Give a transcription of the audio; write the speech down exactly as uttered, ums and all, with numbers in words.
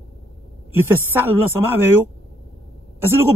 Li fait sale ensemble avec yo. Est-ce que nous